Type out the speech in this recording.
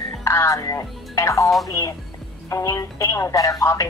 And all these new things that are popping.